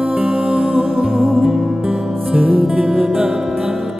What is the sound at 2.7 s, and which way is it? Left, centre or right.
Music, centre.